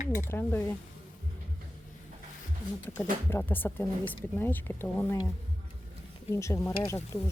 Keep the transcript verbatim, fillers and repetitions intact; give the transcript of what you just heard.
Трендові. Наприклад, як брати сатинові спіднички, то вони в інших мережах дуже.